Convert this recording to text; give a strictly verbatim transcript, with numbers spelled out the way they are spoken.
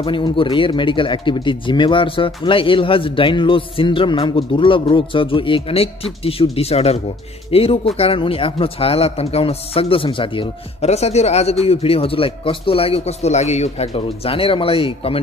पनि उनको rare medical activity जिम्मेवार छ। उनलाई एलहज डाइनलोस सिन्ड्रोम नामको दुर्लभ रोग छ, जो एक connective tissue disorder हो। यही रोगको कारण उनी आफ्नो छाला तन्काउन सक्दछन् साथीहरू। र साथीहरू, आजको यो भिडियो हजुरलाई कस्तो लाग्यो कस्तो लाग्यो यो फ्याक्टहरू जानेर मलाई कमेन्ट।